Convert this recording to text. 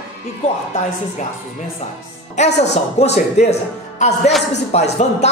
E cortar esses gastos mensais. Essas são, com certeza, as 10 principais vantagens.